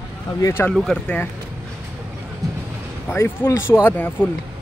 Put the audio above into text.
अब ये चालू करते हैं भाई, फुल स्वाद है, फुल।